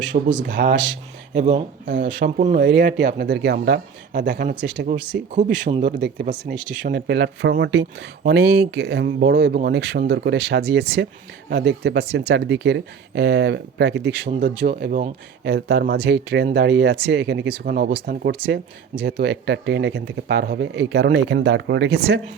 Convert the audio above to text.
সবুজ ঘাস এবং সম্পূর্ণ এরিয়াটি আপনাদেরকে আমরা দেখানোর চেষ্টা করছি। খুবই সুন্দর দেখতে পাচ্ছেন স্টেশনের প্ল্যাটফর্মটি অনেক বড় এবং অনেক সুন্দর করে সাজিয়েছে। দেখতে পাচ্ছেন চারিদিকের প্রাকৃতিক সৌন্দর্য এবং তার মাঝেই ট্রেন দাঁড়িয়ে আছে, এখানে কিছুক্ষণ অবস্থান করছে, যেহেতু একটা ট্রেন এখান থেকে পার হবে এই কারণে এখানে দাঁড় করে রেখেছে।